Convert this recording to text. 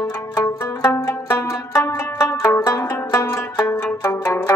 (no speech)